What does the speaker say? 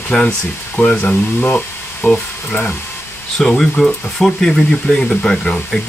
Clancy. It requires a lot of RAM. So we've got a 4K video playing in the background, a